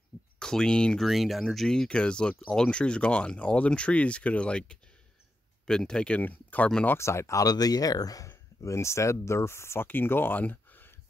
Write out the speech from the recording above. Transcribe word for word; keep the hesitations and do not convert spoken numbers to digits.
Clean green energy, because look, all them trees are gone. All them trees could have like been taking carbon monoxide out of the air. Instead, they're fucking gone.